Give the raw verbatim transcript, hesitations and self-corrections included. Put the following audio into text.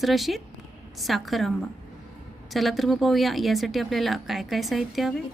रसरशीत साखर आंबा. चला तर मग पाहूया यासाठी आपल्याला काय काय साहित्य हवे.